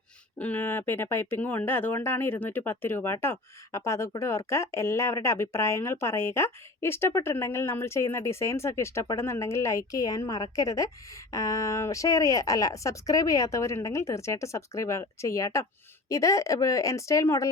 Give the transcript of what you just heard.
പിന്നെ പൈപ്പിങ്ങും ഉണ്ട്. അതുകൊണ്ടാണ് 210 രൂപ കേട്ടോ. അപ്പോൾ അതും കൂടെ ഓർക്കുക. എല്ലാവരുടെ അഭിപ്രായങ്ങൾ പറയുക. ഇഷ്ടപ്പെട്ടിട്ടുണ്ടെങ്കിൽ, നമ്മൾ ചെയ്യുന്ന ഡിസൈൻസൊക്കെ ഇഷ്ടപ്പെടുന്നുണ്ടെങ്കിൽ ലൈക്ക് ചെയ്യാൻ മറക്കരുത്. ഷെയർ ചെയ്യുക, അല്ല, സബ്സ്ക്രൈബ് ചെയ്യാത്തവരുണ്ടെങ്കിൽ തീർച്ചയായിട്ടും സബ്സ്ക്രൈബ് ചെയ്യുക കേട്ടോ. ഇത് N style model.